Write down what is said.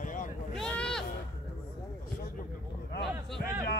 Leđa.